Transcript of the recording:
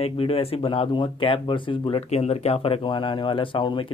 एक वीडियो ऐसी बना दूंगा cap versus bullet के अंदर क्या फ़र्क आने वाला है, साउंड में।